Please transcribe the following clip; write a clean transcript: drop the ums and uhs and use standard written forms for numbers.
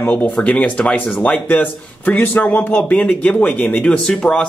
Mobile for giving us devices like this for use in our OnePaw Bandit giveaway game. They do a super awesome